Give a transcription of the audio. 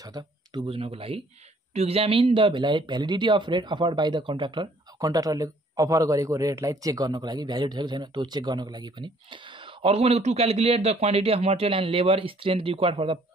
छ त, त्यो बुझ्नको लागि। To examine the validity of rate offered by the contractor, कन्ट्र्याक्टरले offer गरेको रेटलाई चेक गर्नको लागि, भ्यालिड छ कि छैन त्यो चेक गर्नको लागि पनि। अर्को भनेको to calculate the quantity of material and labour strength required for the।